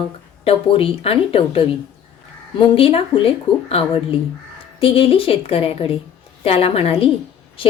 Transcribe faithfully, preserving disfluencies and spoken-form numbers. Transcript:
टपोरी आणि टवटवीत. मुंगीला फुले खूप आवडली. ती गेली शेतकऱ्याकडे. त्याला म्हणाली.